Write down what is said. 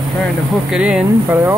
Trying to hook it in, but I